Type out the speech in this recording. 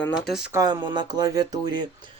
Натискаємо на клавіатурі.